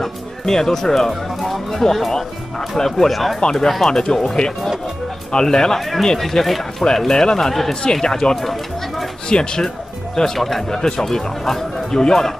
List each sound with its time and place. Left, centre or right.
0.0 s speech: centre
5.8 s speech: centre
6.8 s speech: centre
8.4 s speech: centre
9.3 s speech: left